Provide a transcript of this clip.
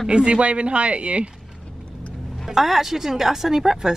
Is he waving hi at you? I actually didn't get us any breakfast.